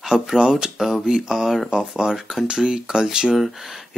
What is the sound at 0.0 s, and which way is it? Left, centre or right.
Speech, centre.